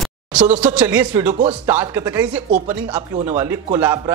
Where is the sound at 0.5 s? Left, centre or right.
Centre.